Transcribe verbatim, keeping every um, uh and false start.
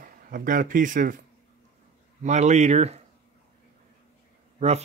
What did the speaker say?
I've got a piece of my leader, roughly.